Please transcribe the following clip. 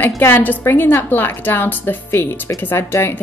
Again, just bringing that black down to the feet because I don't